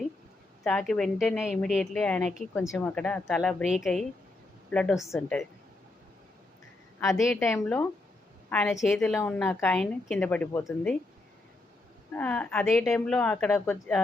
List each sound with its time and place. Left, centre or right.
0.6 s a woman's voice: centre
7.3 s a woman's voice: centre
12.1 s a woman's voice: centre